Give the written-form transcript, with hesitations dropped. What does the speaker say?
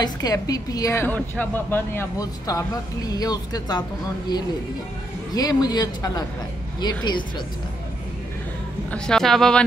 इस कैप भी पी है और शाह बाबा ने अब वो स्टारबक ली है, उसके साथ उन्होंने ये ले लिया। ये मुझे अच्छा लग रहा है, ये टेस्ट अच्छा है। शाह बाबा।